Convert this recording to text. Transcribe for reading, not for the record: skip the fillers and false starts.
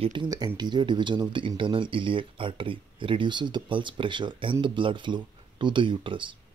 Getting the anterior division of the internal iliac artery reduces the pulse pressure and the blood flow to the uterus.